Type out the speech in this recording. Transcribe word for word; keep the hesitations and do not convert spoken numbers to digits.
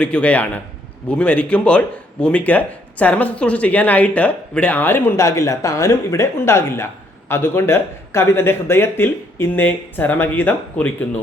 കുറിക്കുകയാണ്. ഭൂമി മരിക്കുമ്പോൾ ഭൂമിക്ക് ചരമ ശുശ്രൂഷ ചെയ്യാനായിട്ട് ഇവിടെ ആരും ഉണ്ടാകില്ല, താനും ഇവിടെ ഉണ്ടാകില്ല. അതുകൊണ്ട് കവി തന്റെ ഹൃദയത്തിൽ ഇന്നേ ചരമഗീതം കുറിക്കുന്നു.